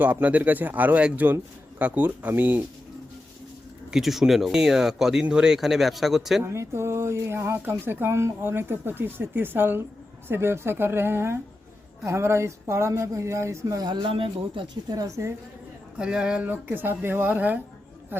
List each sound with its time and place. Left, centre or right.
0.0 s speech: centre
3.9 s speech: centre
6.4 s speech: right
13.8 s speech: right
14.5 s speech: right
16.0 s speech: centre
16.5 s speech: right